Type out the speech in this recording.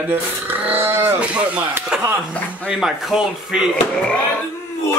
Put my cold feet.